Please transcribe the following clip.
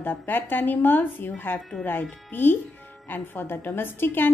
The pet animals you have to write P, and for the domestic